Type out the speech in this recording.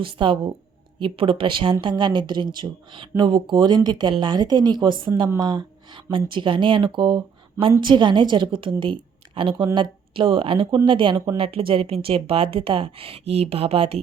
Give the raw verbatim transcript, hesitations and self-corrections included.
చూస్తావు. ఇప్పుడు ప్రశాంతంగా నిద్రించు. నువ్వు కోరింది తెల్లారితే నీకు వస్తుందమ్మా. మంచిగానే అనుకో, మంచిగానే జరుగుతుంది. అనుకున్నట్లు అనుకున్నది అనుకున్నట్లు జరిపించే బాధ్యత ఈ బాబాది.